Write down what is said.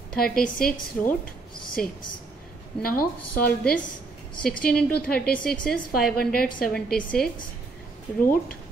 36 root 6. Now solve this. 16 into 36 is 576 root.